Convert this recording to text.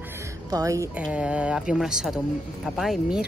Poi abbiamo lasciato papà e Mirko.